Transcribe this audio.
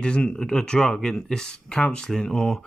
Isn't a drug, it's counselling or